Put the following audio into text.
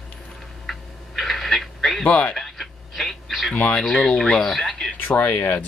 But my little triads.